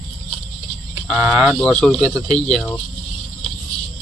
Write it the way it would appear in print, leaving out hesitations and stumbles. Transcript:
હા, 150 રૂપિયા તો થઈ ગયા હવે.